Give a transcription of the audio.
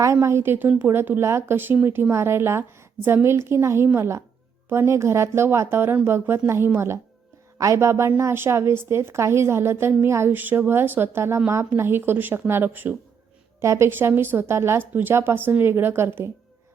काय माहीत इथून पुढं तुला कशी मिठी मारायला जमेल की नाही मला, पण हे घरातलं वातावरण बघवत नाही मला. आईबाबांना अशा अवस्थेत काही झालं तर मी आयुष्यभर स्वतःला माफ नाही करू शकणार अक्षू. त्यापेक्षा मी स्वतःलाच तुझ्यापासून वेगळं करते.